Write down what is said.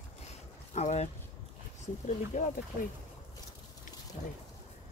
Ale jsem tady viděla takový. Tady.